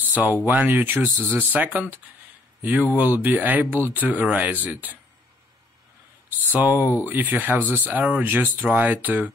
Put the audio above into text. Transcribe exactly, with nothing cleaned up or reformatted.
So when you choose the second, you will be able to erase it. So if you have this error, just try to.